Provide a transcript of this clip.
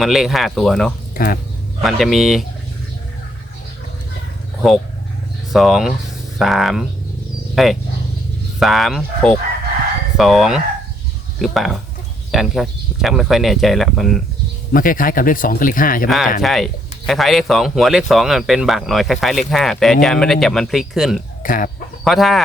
มันเลขห้าตัวเนาะ ครับ มันจะมี6 2 3เอ้ย3 6 2หรือเปล่าอาจารย์แค่ชักไม่ค่อยแน่ใจละมัน มันคล้ายๆกับเลข2กับเลข5ใช่ไหมอาจารย์ ใช่คล้ายๆเลขสองหัวเลขสองมันเป็นบักหน่อยคล้ายๆเลขห้าแต่อาจารย์ไม่ได้จับมันพลิกขึ้น ครับ เพราะถ้า